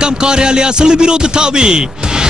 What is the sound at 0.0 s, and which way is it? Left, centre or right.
Speech, right.